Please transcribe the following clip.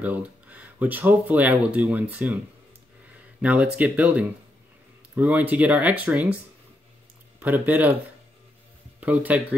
Build, which hopefully I will do one soon. Now let's get building. We're going to get our X-rings, put a bit of ProTek